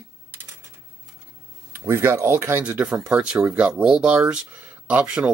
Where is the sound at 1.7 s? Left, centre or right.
Right.